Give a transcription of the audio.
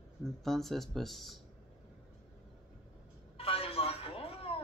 Entonces, pues.